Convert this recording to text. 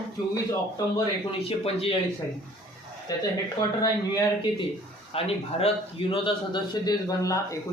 24 October 1945 साली. त्याचं headquarter आहे न्यूयॉर्क येथे आणि भारत युनोचा सदस्य देश बनला.